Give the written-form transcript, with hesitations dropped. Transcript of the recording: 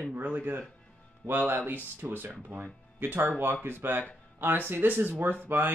Really good. Well, at least to a certain point. Guitar Walk is back. Honestly, this is worth buying.